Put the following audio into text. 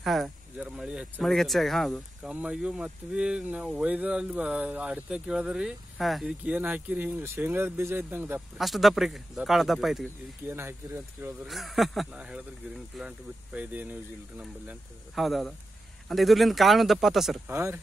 ಜರ ಮಳಿ ಹೆಚ್ಚ. ಮಳಿಗೆ ಹೆಚ್ಚಾಗಿ, ಹೌದು. ಕಮ್ಮಾಗಿವು. ಮತ್ ಬಿ ನಾವು ಒಯ್ದ ಅಲ್ಲಿ ಅಡತೆ ಕೇಳಿದ್ರಿ, ಇದಕ್ ಏನ್ ಹಾಕಿರಿ, ಹಿಂಗ ಶೇಂಗಾದ ಬೀಜ ಇದ್ದಂಗ ದಪ್ಪ. ಅಷ್ಟು ದಪ್ಪ ರೀ, ಕಾಳ ದಪ್ಪ ಐತಿ. ಇದಕ್ ಏನ್ ಹಾಕಿರಿ ಅಂತ ಕೇಳಿದ್ರಿ, ನಾ ಹೇಳಿದ್ರಿ ಗ್ರೀನ್ ಪ್ಲಾಂಟ್ ಬಿಟ್ಟು ಪೈದ ಏನು ಯೂಸ್ ಇಲ್ರಿ ನಮ್ಮಲ್ಲಿ ಅಂತ ಹೇಳಿದ್ರು. ಹೌದೌದು, ಅಂದ್ರೆ ಇದ್ರಲಿಂದ ಕಾಳು ದಪ್ಪ ಆತ ಸರ್. ಹಾ ರೀ.